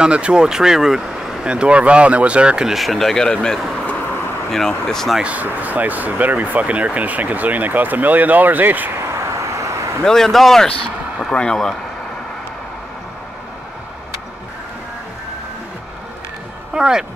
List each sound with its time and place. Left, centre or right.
0.0 s speech: centre
2.7 s speech: centre
5.2 s speech: right
8.9 s vehicle: right
10.0 s speech: centre
16.7 s speech: centre